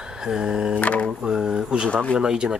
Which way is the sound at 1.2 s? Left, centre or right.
Centre.